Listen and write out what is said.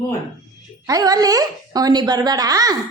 ಅಯ್ಯೋ ಅಲ್ಲಿ. ಓ, ನೀ ಬರಬೇಡ.